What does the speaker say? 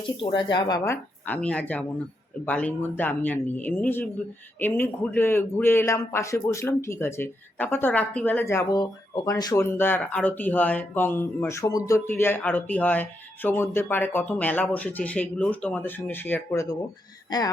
তোরা যা বাবা, আমি আর যাবো না, বালির মধ্যে আমি আর নেই। এমনি এমনি ঘুরে ঘুরে এলাম, পাশে বসলাম, ঠিক আছে। তারপর তো রাত্রিবেলা যাব, ওখানে সন্ধ্যার আরতি হয়, সমুদ্র তীরে আরতি হয়, সমুদ্রের পাড়ে কত মেলা বসেছে, সেইগুলোও তোমাদের সঙ্গে শেয়ার করে দেবো। হ্যাঁ।